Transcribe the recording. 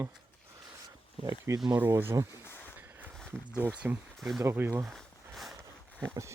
Як від морозу. Тут зовсім придавило. Ось.